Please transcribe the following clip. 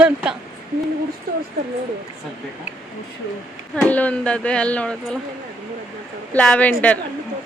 ಅಂತ. ನಿನ್ಗೆ ಉಡ್ಸ್ ತೋರಿಸ್ತಾರೆ ನೋಡು. ಅಲ್ಲೊಂದು ಅದೇ, ಅಲ್ಲಿ ನೋಡಿದ್ವಲ್ಲ, ಲ್ಯಾವೆಂಡರ್.